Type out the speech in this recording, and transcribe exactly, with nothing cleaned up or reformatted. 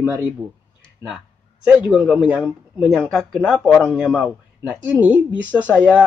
lima ribu. Nah, saya juga nggak menyangka kenapa orangnya mau. Nah, ini bisa saya.